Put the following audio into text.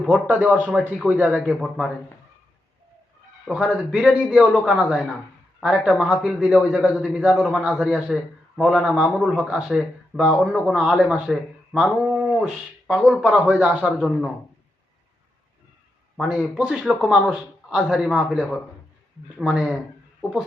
ভোটটা দেওয়ার সময় ঠিক ওই জায়গায় গিয়ে ভোট মারে। ওখানে বিরিয়ানি দিয়েও লোক আনা যায় না। আর একটা মাহফিল দিলে ওই জায়গায় যদি মিজানুর রহমান আজহারি আসে, মাওলানা মামুনুল হক আসে বা অন্য কোনো আলেম আসে, মানুষ পাগল পাড়া হয়ে যায় আসার জন্য। মানে 25 লক্ষ মানুষ আজহারি মাহফিলে মানে উপস্থিত।